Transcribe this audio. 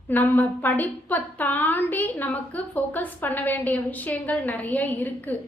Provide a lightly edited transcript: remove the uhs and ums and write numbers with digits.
நம்ம படிப்பை தாண்டி நமக்கு ஃபோக்கஸ் பண்ண வேண்டிய விஷயங்கள் நிறைய இருக்குது.